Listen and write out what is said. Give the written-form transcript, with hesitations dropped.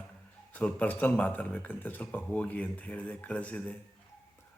ಸ್ವಲ್ಪ ಪರ್ಸ್ನಲ್ ಮಾತಾಡಬೇಕಂತೆ, ಸ್ವಲ್ಪ ಹೋಗಿ ಅಂತ ಹೇಳಿದೆ, ಕಳಿಸಿದೆ.